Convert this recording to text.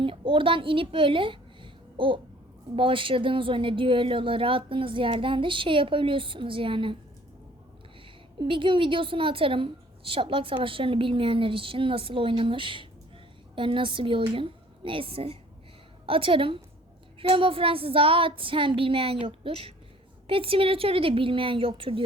Oradan inip böyle o başladığınız oyuna düelloları attığınız yerden de şey yapabiliyorsunuz yani. Bir gün videosunu atarım. Şaplak savaşlarını bilmeyenler için nasıl oynanır. Yani nasıl bir oyun. Neyse. Atarım. Rainbow Friends'i zaten bilmeyen yoktur. Pet Simulator'ı da bilmeyen yoktur diyor.